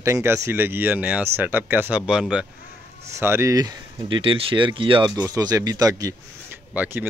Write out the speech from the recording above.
Setting कैसी लगी है, नया सेटअप कैसा बन रहा है, सारी डिटेल शेयर की है आप दोस्तों से अभी तक की। बाकी।